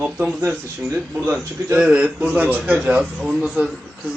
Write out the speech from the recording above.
Noktamız neresi şimdi? Buradan çıkacağız. Evet, buradan Kızılvadi'den. çıkacağız. Ondan sonra.